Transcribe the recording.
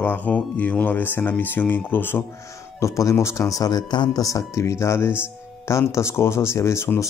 Trabajo y una vez en la misión incluso nos podemos cansar de tantas actividades, tantas cosas, y a veces uno